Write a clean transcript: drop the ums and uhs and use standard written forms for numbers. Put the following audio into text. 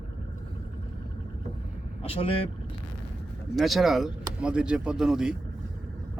আসলে ন্যাচারাল আমাদের যে পদ্মা নদী।